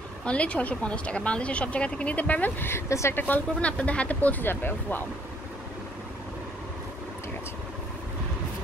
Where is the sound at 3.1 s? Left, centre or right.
Left.